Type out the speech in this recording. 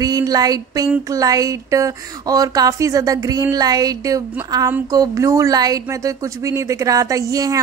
Green light, pink light और काफ़ी ज़्यादा ग्रीन लाइट, हमको ब्लू लाइट में तो कुछ भी नहीं दिख रहा था। ये हैं।